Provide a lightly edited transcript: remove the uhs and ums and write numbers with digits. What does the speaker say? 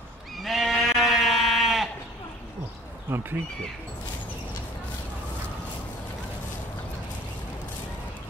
Oh, mein Pinke.